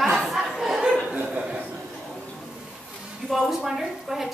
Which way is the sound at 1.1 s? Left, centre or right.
Centre.